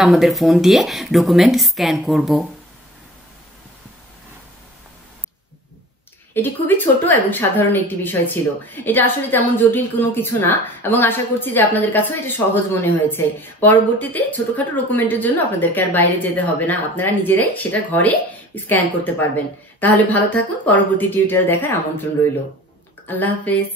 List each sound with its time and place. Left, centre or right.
0.0 s speech: centre
6.3 s a woman's voice: left
23.0 s a woman's voice: left